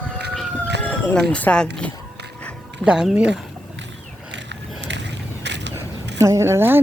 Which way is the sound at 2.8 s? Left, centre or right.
Centre.